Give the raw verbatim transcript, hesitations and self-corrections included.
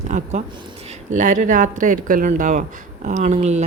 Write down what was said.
ആക്കുക. എല്ലാവരും രാത്രി ആയിരിക്കുമല്ലോ ഉണ്ടാവുക, ആണുങ്ങളെല്ലാവരും.